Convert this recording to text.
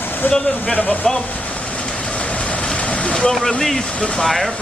With a little bit of a bump, will release the fire.